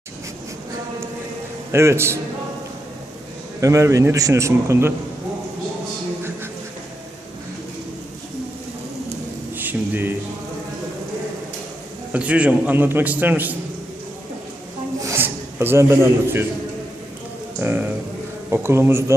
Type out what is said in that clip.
Evet. Ömer Bey, ne düşünüyorsun bu konuda? Şimdi Hatice Hocam, anlatmak ister misin? O zaman ben anlatıyorum. Okulumuzda.